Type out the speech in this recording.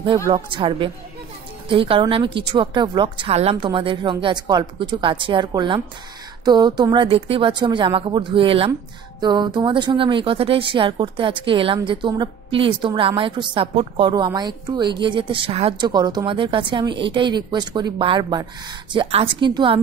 ভাই ব্লগ ছাড়বে। তো এই কারণে আমি কিছু একটা ব্লগ ছাড়লাম তোমাদের সঙ্গে, আজকে অল্প কিছু কাজ শেয়ার করলাম। তো তোমরা দেখতেই পাচ্ছ আমি জামা কাপড় ধুয়ে এলাম। তো তোমাদের সঙ্গে আমি এই কথাটাই শেয়ার করতে আজকে এলাম যে তোমরা প্লিজ তোমরা আমায় একটু সাপোর্ট করো, আমায় একটু এগিয়ে যেতে সাহায্য করো। তোমাদের কাছে আমি এইটাই রিকোয়েস্ট করি বারবার যে আজ কিন্তু আমি।